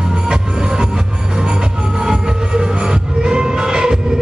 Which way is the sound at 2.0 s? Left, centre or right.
Right.